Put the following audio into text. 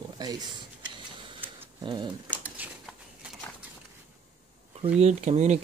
Ace, and create communication.